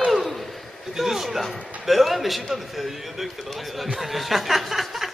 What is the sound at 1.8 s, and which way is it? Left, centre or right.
A man's voice, centre.